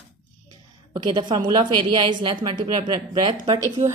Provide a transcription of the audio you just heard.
Okay, the formula of area is length multiplied by breadth, but if you